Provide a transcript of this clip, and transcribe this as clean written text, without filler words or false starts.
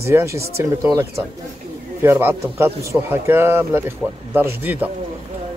مزيان، شي 60 متر ولا أكثر. فيها أربعة طبقات مصلوحه كاملة الاخوان، دار جديدة.